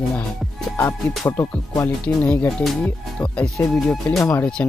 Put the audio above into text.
देना है। आपकी फ़ोटो की क्वालिटी नहीं घटेगी। तो ऐसे वीडियो के लिए हमारे चैनल।